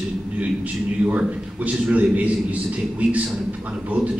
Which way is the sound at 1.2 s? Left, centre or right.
Right.